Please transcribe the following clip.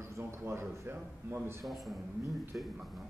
Je vous encourage à le faire. Moi, mes séances sont minutées maintenant.